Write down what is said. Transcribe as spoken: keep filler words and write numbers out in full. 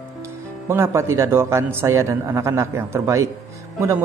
Mengapa tidak doakan saya dan anak-anak yang terbaik? Mudah-mudahan.